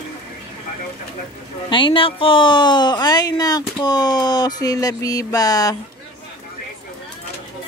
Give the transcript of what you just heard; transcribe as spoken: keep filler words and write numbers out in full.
Ay nako, ay nako, sila Biba.